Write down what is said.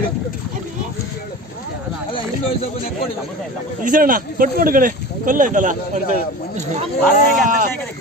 ಈಶಣ್ಣ ಕೊಟ್ಟು ಕಡೆ ಕೊಲ್ಲ ಐತಲ್ಲ.